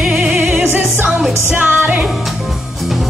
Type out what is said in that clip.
Is so exciting.